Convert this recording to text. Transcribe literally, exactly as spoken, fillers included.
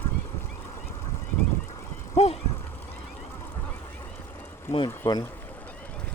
โอ้ มืดฝน